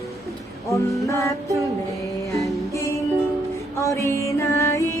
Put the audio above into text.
엄마 품에 안긴 어린아이.